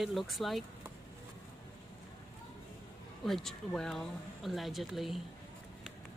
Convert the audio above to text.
It looks like. Well, allegedly.